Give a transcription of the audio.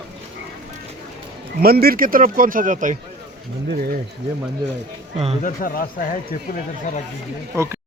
मंदिर की तरफ कौन सा जाता है? मंदिर है, ये मंदिर है। हाँ। इधर से रास्ता है, चप्पल इधर से रख दीजिए। ओके.